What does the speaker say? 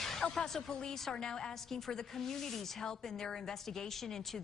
El Paso police are now asking for the community's help in their investigation into